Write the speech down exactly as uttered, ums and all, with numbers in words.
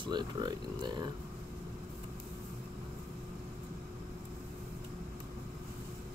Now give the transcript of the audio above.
Slid right in there.